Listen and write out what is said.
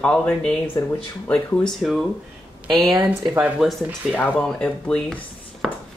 All their names and which, like, who's who, and if I've listened to the album at least.